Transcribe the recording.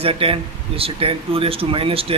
10 जैसे 10 2 raise to minus 10.